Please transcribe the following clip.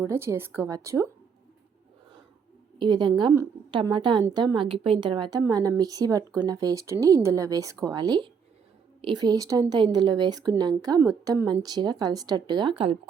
కూడా చేసుకోవచ్చు. ఈ విధంగా టమాటా అంతా మగ్గిపోయిన తర్వాత మనం మిక్సీ పట్టుకున్న పేస్ట్ని ఇందులో వేసుకోవాలి. ఈ పేస్ట్ అంతా ఇందులో వేసుకున్నాక మొత్తం మంచిగా కలిసేటట్టుగా కలుపుకోవాలి.